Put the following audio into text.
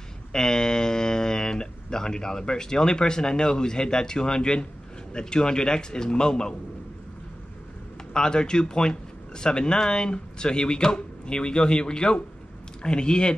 And the $100 burst. The only person I know who's hit that 200, that 200x is Momo. Odds are 2.79. So here we go. Here we go. Here we go. And he hit